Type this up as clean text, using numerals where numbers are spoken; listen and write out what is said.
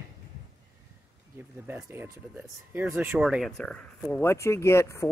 Give you the best answer to this. Here's a short answer. For what you get,